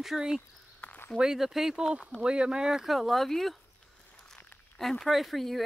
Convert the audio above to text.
We the people, we America love you and pray for you.